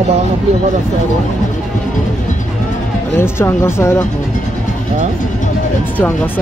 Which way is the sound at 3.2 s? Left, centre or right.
Centre.